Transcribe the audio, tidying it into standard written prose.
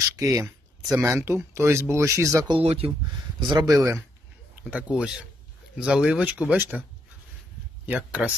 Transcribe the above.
Мішки цементу, тобто було 6 заколотів. Зробили таку ось заливочку, бачите? Як красиво.